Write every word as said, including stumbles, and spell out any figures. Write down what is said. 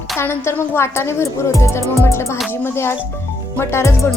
त्यानंतर मग वाटाणे भरपूर होते, तर मग म्हटलं भाजीमध्ये आज मटारच बनवू.